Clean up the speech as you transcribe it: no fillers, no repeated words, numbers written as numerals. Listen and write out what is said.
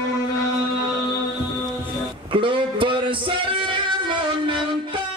کړو پر سر مو نن.